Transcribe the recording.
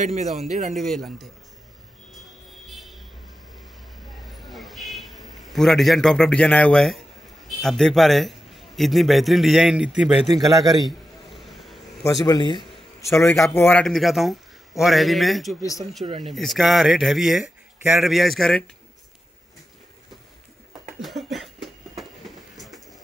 మీద ఉంది, 2000 అంతే. पूरा design top top design आया हुआ है, आप देख पा रहे हैं। इतनी बेहतरीन डिजाइन, इतनी बेहतरीन कलाकारी पॉसिबल नहीं है। चलो एक आपको और आइटम दिखाता हूँ और हैवी में చూపిస్తాం చూడండి. इसका रेट हैवी है। क्या रेट भैया इसका रेट?